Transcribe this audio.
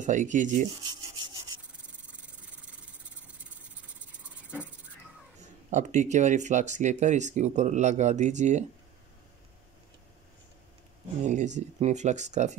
सफाई कीजिए। अब टीके वाली फ्लक्स लेकर इसके ऊपर लगा दीजिए। लीजिए, इतनी फ्लक्स काफ़ी।